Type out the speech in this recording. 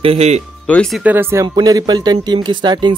हैं। तो इसी तरह से हम पुनेरी पलटन टीम की स्टार्टिंग।